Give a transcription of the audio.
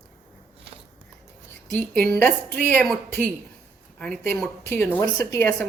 ती इंडस्ट्री आहे मोठी आणि ते मोठी युनिव्हर्सिटी आहे असं.